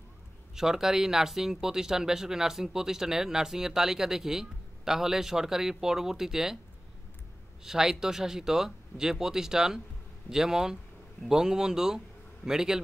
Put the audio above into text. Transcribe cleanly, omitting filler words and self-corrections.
সরকারি নার্সিং প্রতিষ্ঠান, বেসরকারি নার্সিং প্রতিষ্ঠানের নার্সিংয়ের তালিকা দেখি, তাহলে সরকারির পরবর্তীতে স্বায়ত্তশাসিত যে প্রতিষ্ঠান, যেমন বঙ্গবন্ধু মেডিকেল।